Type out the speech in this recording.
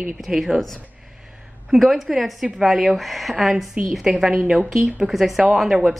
Baby potatoes. I'm going to go down to SuperValu and see if they have any gnocchi, because I saw on their website.